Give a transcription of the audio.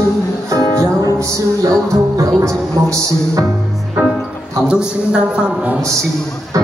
有笑有痛有寂寞時，談到聖誕發往事。